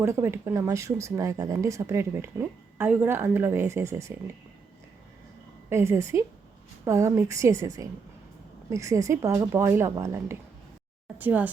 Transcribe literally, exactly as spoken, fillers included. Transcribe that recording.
ఉడకబెట్టుకున్న mushrooms ఉన్నాయి కదండి, separate పెట్టుకుని అవి కూడా అందులో వేసేసేసేయండి. వేసేసి బాగా మిక్స్ చేసేసేయండి. మిక్స్ చేసి బాగా బాయిల్ అవ్వాలండి. పచ్చి వాసన.